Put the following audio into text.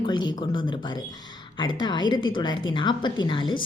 கொள்கையை கொண்டு வந்திருப்பார். அடுத்து 1944.